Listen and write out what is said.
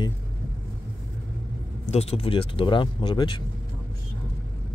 Do 120, dobra? Może być? Dobrze.